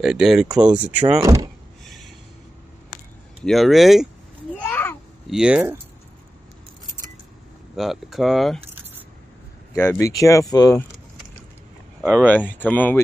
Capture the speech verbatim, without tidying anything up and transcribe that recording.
Let Daddy close the trunk. Y'all ready? Yeah. Yeah. Lock the car. Gotta be careful. All right, come on with.